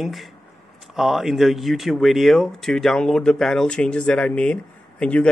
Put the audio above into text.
In the YouTube video to download the panel changes that I made, and you guys.